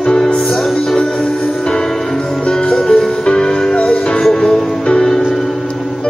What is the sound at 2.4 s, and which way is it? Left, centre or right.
Music, left.